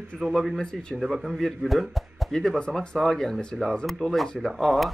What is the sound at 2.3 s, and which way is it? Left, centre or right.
A man's voice, centre.